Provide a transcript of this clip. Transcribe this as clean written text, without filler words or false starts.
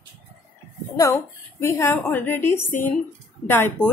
Now we have already seen dipole.